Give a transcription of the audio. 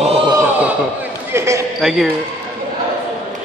Thank you.